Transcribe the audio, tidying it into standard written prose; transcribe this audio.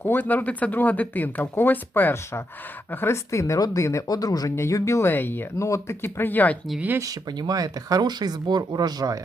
Когось народиться друга дитинка, в когось перша. Хрестини, родини, одруження, юбілеї. Ну, от такі приятні вещи, понімаєте, хороший сбор урожая.